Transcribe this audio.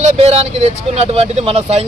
బేరానికి తెచ్చుకున్నటువంటిది మన సైన్యం.